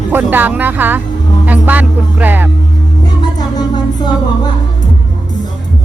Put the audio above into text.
คนดังนะคะแห่งบ้านกุดแกรบ แม่มาจับรางวัลซอบอกว่า